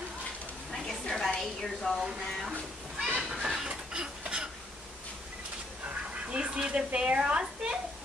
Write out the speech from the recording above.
I guess they're about 8 years old now. Do you see the bear, Austin?